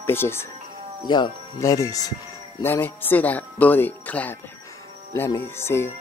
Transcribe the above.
Bitches. Yo, ladies, let me see that booty clap. Let me see you.